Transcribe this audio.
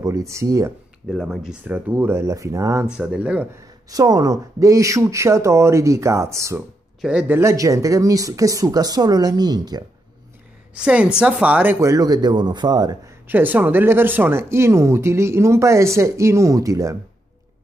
Polizia, della magistratura, della finanza, delle cose, sono dei ciucciatori di cazzo, cioè è della gente che suca solo la minchia, senza fare quello che devono fare. Cioè sono delle persone inutili in un paese inutile.